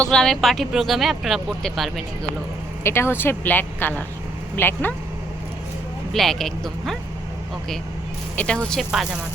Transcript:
প্রোগ্রামে, পার্টি প্রোগ্রামে আপনারা পড়তে পারবেন এগুলো। এটা হচ্ছে black colour, black না ব্ল্যাক একদম, হ্যাঁ ওকে। এটা হচ্ছে পাজামা।